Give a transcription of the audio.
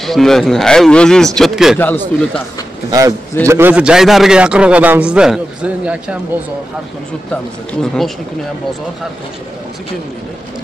Shunday, shunday. Ay, o'zingiz чётко. Galstukli taqib. Ha, o'zi jaydariga yaqinroq odamsizda. Yo'q, biz endi yakan bozor, har kuni shu yerdamiz. O'zi boshqa kuni ham bozor, har kuni shu yerdamiz, kelaveringlar.